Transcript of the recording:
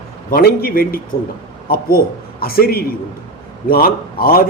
வணங்கி வேண்டிக் கொண்டான். அப்போ அசரீரி உண்டு. நான் ஆதி.